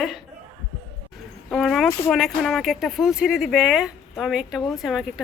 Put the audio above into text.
আমার মামাতো বোন এখন আমাকে একটা ফুল ছিঁড়ে দিবে। তো আমি একটা বলছি আমাকে একটা।